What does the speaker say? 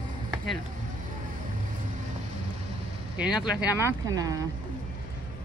هنا يعني نطلع في أماكن.